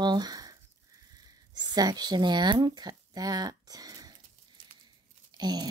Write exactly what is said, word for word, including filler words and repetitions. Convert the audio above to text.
Section in, cut that, and